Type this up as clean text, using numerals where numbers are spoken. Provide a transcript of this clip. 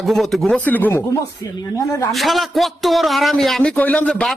ঘুমো, তুই ঘুমোচ্ছিলি? ঘুমো। ঘুমোচ্ছি আমি। আমি রান্না। শালা কত বড় হারামি। আমি কইলাম যে বাপ।